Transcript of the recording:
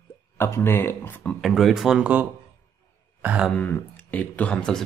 अपने Android phone को हम सबसे।